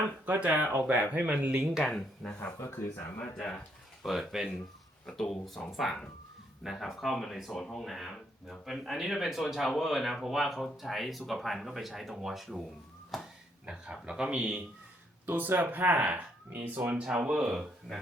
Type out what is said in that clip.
ำก็จะออกแบบให้มันลิงก์กันนะครับ ก็คือสามารถจะเปิดเป็นประตูสองฝั่ง นะครับ เข้ามาในโซนห้องน้ำเดี๋ยวเป็นอันนี้จะเป็นโซน shower นะ เพราะว่าเขาใช้สุขภัณฑ์ก็ไปใช้ตรง washroom นะครับ แล้วก็มี ตู้เสื้อผ้า มีโซน shower นะ